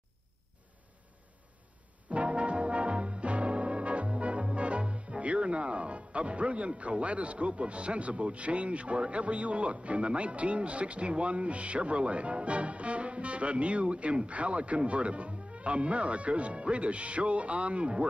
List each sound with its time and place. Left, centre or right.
2.0 s music: right
5.2 s speech: right